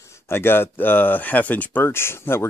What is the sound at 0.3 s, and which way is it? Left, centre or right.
Speech, left.